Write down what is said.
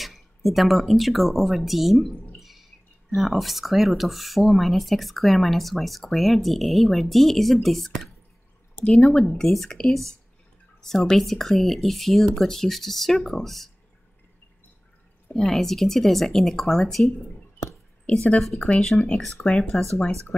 The double integral over d of square root of 4 minus x squared minus y squared dA, where d is a disk. Do you know what disk is? So basically, if you got used to circles, as you can see, there's an inequality. Instead of equation x squared plus y squared.